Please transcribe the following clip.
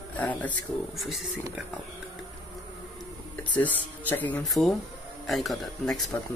And let's go push this thing back up. It says checking info, and you got that next button.